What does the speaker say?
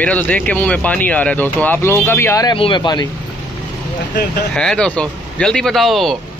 मेरा तो देख के मुंह में पानी आ रहा है दोस्तों, आप लोगों का भी आ रहा है मुंह में पानी है दोस्तों? जल्दी बताओ।